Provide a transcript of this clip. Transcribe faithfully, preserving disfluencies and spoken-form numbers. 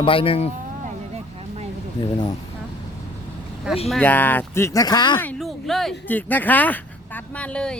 ใบหนึ่ง นี่พี่น้อง ตัดมา อย่าจิกนะคะ ไม่ลูกเลย จิกนะคะ ตัดมาเลย